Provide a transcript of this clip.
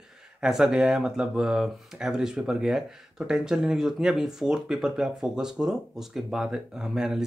ऐसा गया है, मतलब एवरेज पेपर गया है, तो टेंशन लेने की जरूरत नहीं है। अभी फोर्थ पेपर पे आप फोकस करो, उसके बाद मैं एनालिसिस।